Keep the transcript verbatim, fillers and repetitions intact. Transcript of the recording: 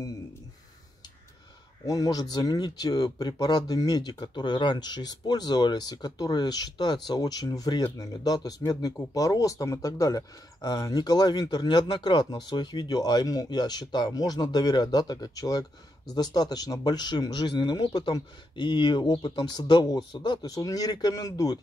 Он может заменить препараты меди, которые раньше использовались и которые считаются очень вредными, да, то есть медный купорос там и так далее. Николай Винтер неоднократно в своих видео, а ему, я считаю, можно доверять, да, так как человек с достаточно большим жизненным опытом и опытом садоводства, да, то есть он не рекомендует.